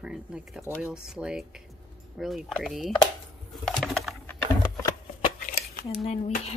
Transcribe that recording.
Like the oil slick, really pretty. And then we